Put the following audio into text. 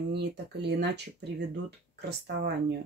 Они так или иначе приведут к расставанию.